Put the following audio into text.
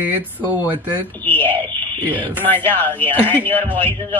It's so worth it. Yes. Yes. मजा आ gaya. And your voice is